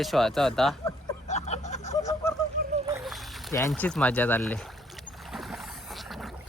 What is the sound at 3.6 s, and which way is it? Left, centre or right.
Speech, centre.